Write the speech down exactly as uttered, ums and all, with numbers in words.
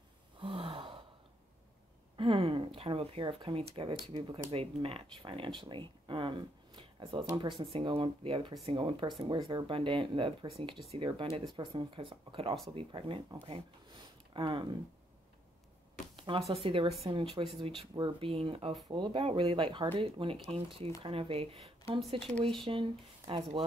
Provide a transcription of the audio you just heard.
Kind of a pair of coming together to be because they match financially. Um, as well as one person single, one the other person single, one person wears they're abundant, and the other person you could just see they're abundant. This person could, could also be pregnant. Okay. Um, I also see there were some choices we were being a fool about, really lighthearted when it came to kind of a home situation as well.